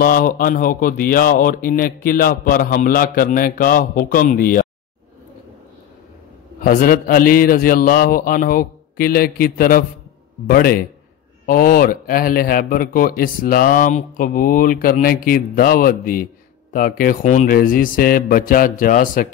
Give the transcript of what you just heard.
अन्हु को दिया और इन्हें किला पर हमला करने का हुक्म दिया। हज़रत अली रज़ी अल्लाह अन्हु किले की तरफ बढ़े और अहले खैबर को इस्लाम कबूल करने की दावत दी ताकि खून रेज़ी से बचा जा सके।